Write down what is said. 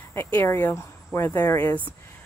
An area where there is